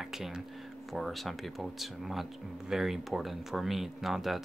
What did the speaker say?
For some people it's very important. For me, it's not that.